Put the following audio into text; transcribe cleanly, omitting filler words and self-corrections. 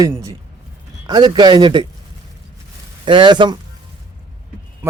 ഇഞ്ചി. അത് കഴിഞ്ഞിട്ട് ഏസം.